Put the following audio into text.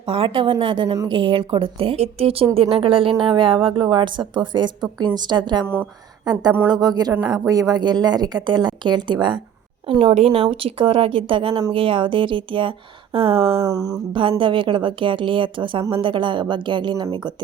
ಪಾಠವನ್ನು ಅದು ನಮಗೆ ಹೇಳ್ಕೊಡುತ್ತೆ. ಇತ್ತೀಚಿನ ದಿನಗಳಲ್ಲಿ ನಾವು ಯಾವಾಗಲೂ ವಾಟ್ಸಪ್ಪು, ಫೇಸ್ಬುಕ್, ಇನ್ಸ್ಟಾಗ್ರಾಮು ಅಂತ ಮುಳುಗೋಗಿರೋ ನಾವು ಇವಾಗ ಎಲ್ಲ ಹರಿಕತೆ ಎಲ್ಲ ಕೇಳ್ತೀವ? ನೋಡಿ, ನಾವು ಚಿಕ್ಕವರಾಗಿದ್ದಾಗ ನಮಗೆ ಯಾವುದೇ ರೀತಿಯ ಬಾಂಧವ್ಯಗಳ ಬಗ್ಗೆ ಆಗಲಿ ಅಥವಾ ಸಂಬಂಧಗಳ ಬಗ್ಗೆ ಆಗಲಿ ನಮಗೆ ಗೊತ್ತಿಲ್ಲ.